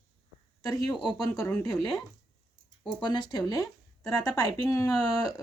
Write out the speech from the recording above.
तर ही ओपन करून ठेवले, ओपनच ठेवले. तर आता पायपिंग.